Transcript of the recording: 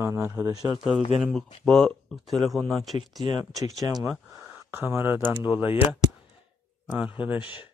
Arkadaşlar tabii benim bu telefondan çekeceğim var kameradan dolayı arkadaş.